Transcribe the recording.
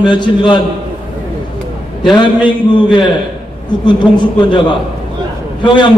며칠간 대한민국의 국군 통수권자가 평양.